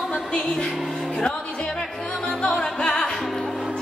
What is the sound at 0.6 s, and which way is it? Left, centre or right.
Music, centre.